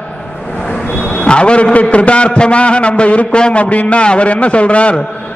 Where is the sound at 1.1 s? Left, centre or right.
Left.